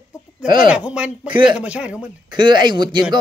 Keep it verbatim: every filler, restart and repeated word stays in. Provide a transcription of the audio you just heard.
ปุ๊บเดี๋ยวก็ดับของมันมัน คือ เป็นธรรมชาติของมัน คือไอ้หงุดหงิดก็